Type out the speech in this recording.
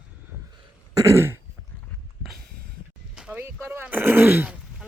હવે ઈ કરવાનું.